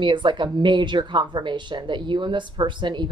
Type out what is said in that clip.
Me is like a major confirmation that you and this person, even